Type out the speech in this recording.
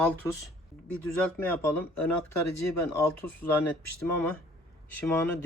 Altus. Bir düzeltme yapalım. Ön aktarıcıyı ben Altus zannetmiştim ama Shimano.